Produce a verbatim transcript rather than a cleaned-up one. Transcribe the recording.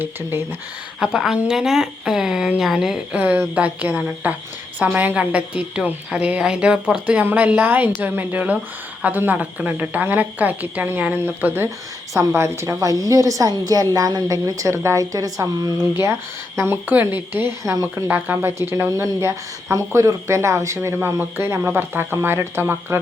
ട്ടുണ്ടായിരുന്നു. അപ്പോൾ അങ്ങനെ ഞാൻ ഇതാക്കിയതാണ് കേട്ടോ. സമയം കണ്ടെത്തിയിട്ടും അതേ അതിന്റെ പുറത്ത് നമ്മളെല്ലാ എൻജോയ്മെൻറ്റുകളും അതും നടക്കുന്നുണ്ട് കേട്ടോ. അങ്ങനെയൊക്കെ ആക്കിയിട്ടാണ് ഞാൻ ഇന്നിപ്പോൾ ഇത് സമ്പാദിച്ചത്. വലിയൊരു സംഖ്യ അല്ല എന്നുണ്ടെങ്കിൽ ചെറുതായിട്ടൊരു സംഖ്യ നമുക്ക് വേണ്ടിയിട്ട് നമുക്ക് ഉണ്ടാക്കാൻ പറ്റിയിട്ടുണ്ട്. ഒന്നുമില്ല, നമുക്കൊരു ഉറുപ്പ്യേന്റെ ആവശ്യം വരുമ്പോൾ നമുക്ക് നമ്മളെ ഭർത്താക്കന്മാരുടെ അടുത്തോ മക്കളുടെ.